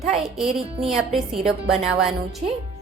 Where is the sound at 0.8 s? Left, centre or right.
Centre.